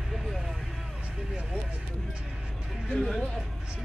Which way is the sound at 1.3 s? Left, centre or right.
Right.